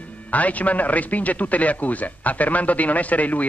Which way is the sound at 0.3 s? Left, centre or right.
Left.